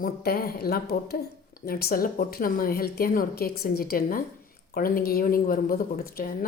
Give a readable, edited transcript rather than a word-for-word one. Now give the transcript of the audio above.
முட்டை எல்லாம் போட்டு நட்ஸ் எல்லாம் போட்டு நம்ம ஹெல்த்தியான ஒரு கேக் செஞ்சுட்டேன்னா குழந்தைங்க ஈவினிங் வரும்போது கொடுத்துட்டேன்னா.